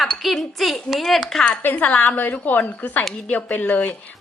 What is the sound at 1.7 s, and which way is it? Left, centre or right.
A woman's voice, left.